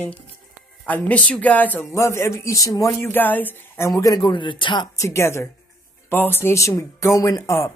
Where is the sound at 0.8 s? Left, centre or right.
Left.